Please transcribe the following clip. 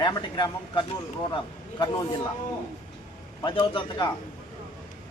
రేమటి గ్రామం, కర్నూలు రూరల్, కర్నూలు జిల్లా. 10వ జతగా.